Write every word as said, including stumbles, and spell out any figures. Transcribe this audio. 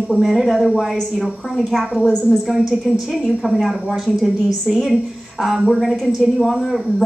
Implemented. Otherwise, you know, crony capitalism is going to continue coming out of Washington, D C, and um, we're gonna continue on the